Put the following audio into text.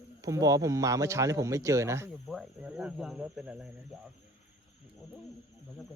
ผมบอกว่าผมมาเมื่อเช้านี่ผมไม่เจอนะ เป็นอะไรนะ